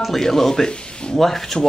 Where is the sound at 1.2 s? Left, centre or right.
Centre.